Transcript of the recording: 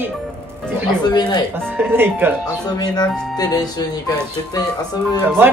遊べない。遊べないから。遊べなくて練習に行かない。絶対に遊ぶ。